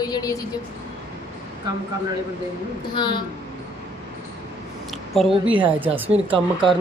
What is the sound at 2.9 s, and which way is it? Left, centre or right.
Speech, centre.